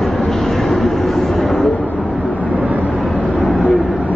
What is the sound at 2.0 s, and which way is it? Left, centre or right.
Vehicle, right.